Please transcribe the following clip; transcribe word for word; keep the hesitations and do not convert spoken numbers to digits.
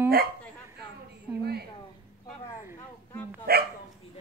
ม อืม